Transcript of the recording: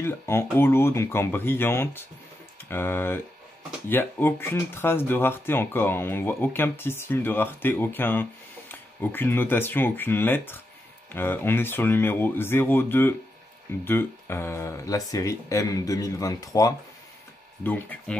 En holo, donc en brillante. Il n'y a aucune trace de rareté encore, hein. On ne voit aucun petit signe de rareté, aucune notation, aucune lettre. On est sur le numéro 02 de la série M 2023. Donc on